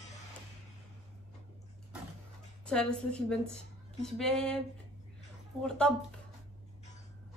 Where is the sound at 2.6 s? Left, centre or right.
Centre.